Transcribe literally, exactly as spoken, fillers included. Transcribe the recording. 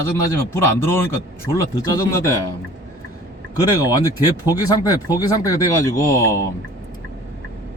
짜증나지만 불 안 들어오니까 졸라 더 짜증나대. 그래가 완전 개 포기 상태 포기 상태가 돼가지고.